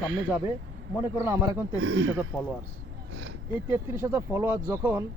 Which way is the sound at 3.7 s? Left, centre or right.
Centre.